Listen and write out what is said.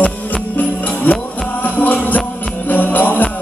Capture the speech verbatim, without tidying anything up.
โยธาคนจนคนร้องได้